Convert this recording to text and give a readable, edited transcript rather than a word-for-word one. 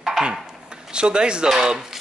So guys,